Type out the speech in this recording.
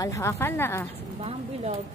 Alhakan na ah. Simbahang Bilog.